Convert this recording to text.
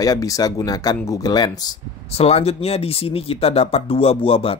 Bisa gunakan Google Lens. Selanjutnya di sini kita dapat dua buah batu.